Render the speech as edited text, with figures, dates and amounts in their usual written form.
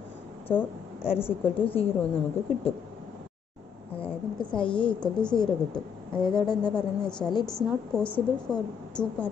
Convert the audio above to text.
So that is equal to zero നമുക്ക് കിട്ടും. അതായത് നമുക്ക് psi A equal to zero കിട്ടും. അതായത് അവിടെ എന്താ പറയുന്നത് വെച്ചാൽ, it's not possible for two.